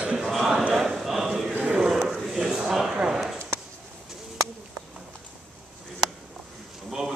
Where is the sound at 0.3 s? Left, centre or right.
Centre.